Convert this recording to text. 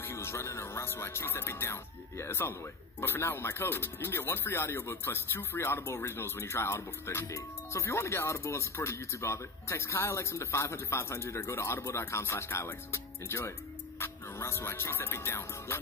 He was running around, so I chased that big down. Yeah, it's on the way. But for now, with my code, you can get one free audiobook plus two free Audible originals when you try Audible for 30 days. So if you want to get Audible and support a YouTube author, text KyleXM to 500 500 or go to audible.com/KyleXM. Enjoy. Around, so I chased that big down. One.